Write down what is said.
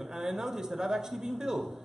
And I noticed that I've actually been billed.